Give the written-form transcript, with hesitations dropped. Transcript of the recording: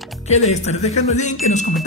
Que les estaré dejando el link en los comentarios.